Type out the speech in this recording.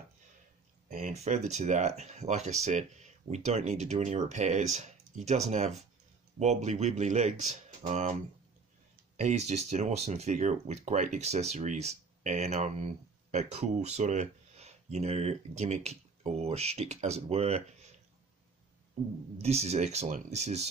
And further to that, like I said, we don't need to do any repairs. He doesn't have wobbly wibbly legs. He's just an awesome figure with great accessories and a cool sort of, you know, gimmick or shtick, as it were. This is excellent. This is